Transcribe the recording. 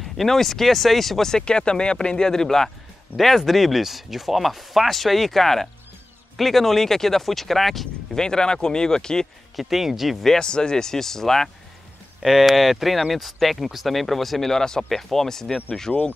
E não esqueça aí, se você quer também aprender a driblar 10 dribles de forma fácil aí, cara, clica no link aqui da FutCrack e vem treinar comigo aqui, que tem diversos exercícios lá, treinamentos técnicos também para você melhorar sua performance dentro do jogo.